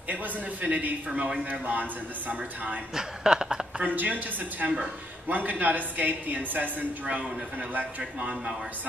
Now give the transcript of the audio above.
It was an affinity for mowing their lawns in the summertime. From June to September, one could not escape the incessant drone of an electric lawnmower.